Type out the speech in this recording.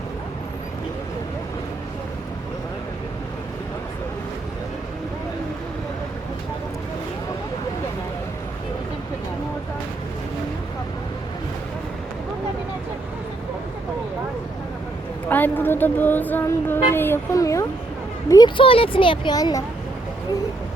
Ay burada bazen böyle yapamıyor. Büyük tuvaletini yapıyor anne.